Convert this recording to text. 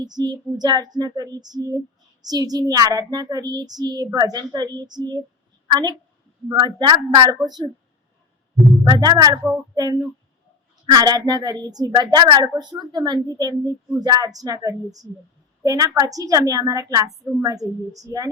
છીએ, પૂજા અર્ચના કરીએ છીએ, શિવજીની આરાધના કરીએ છીએ, ભજન કરીએ છીએ અને બધા બાળકો તેમનું આરાધના કરીએ છીએ. બધા બાળકો શુદ્ધ મનથી તેમની પૂજા અર્ચના કરીએ છીએ. તેના પછી જ અમે અમારા ક્લાસરૂમમાં જઈએ છીએ અને.